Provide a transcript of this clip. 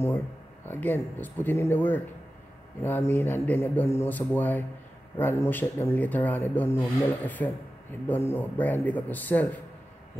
More. Again, just putting in the work. You know what I mean? And then you don't know, so boy, Ron Mushet them later on, you don't know Mellow FM. You don't know Brian, big up yourself. You